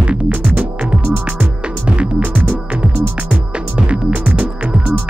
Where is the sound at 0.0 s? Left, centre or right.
Right.